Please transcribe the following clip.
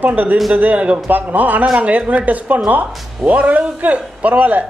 பண்ணுறதுன்றது எனக்கு பார்க்கணும். ஆனால் நாங்கள் ஏற்கனவே டெஸ்ட் பண்ணோம், ஓரளவுக்கு பரவாயில்ல.